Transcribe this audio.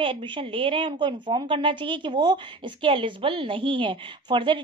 Admission ले रहे हैं उनको इन्फॉर्म करना चाहिए कि वो इसके एलिजिबल नहीं है। फर्दर।